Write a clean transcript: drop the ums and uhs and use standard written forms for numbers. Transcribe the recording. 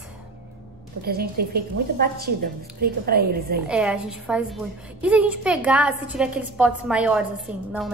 Porque a gente tem feito muita batida. Explica pra eles aí. É, a gente faz muito. E se a gente pegar, se tiver aqueles potes maiores assim? Não, né?